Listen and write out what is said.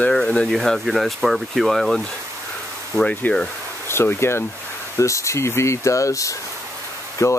There, and then you have your nice barbecue island right here. So again, this TV does go.